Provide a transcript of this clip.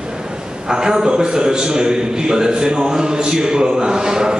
Accanto a questa versione riduttiva del fenomeno ne circola un'altra,